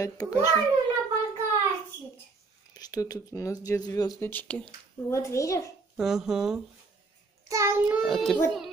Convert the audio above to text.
Покажи. Вон она покажет. Что тут у нас, где звездочки? Вот, видишь? Ага. Да, ну, А ты Вот.